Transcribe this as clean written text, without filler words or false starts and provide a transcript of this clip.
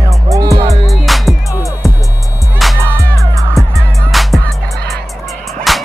Boy.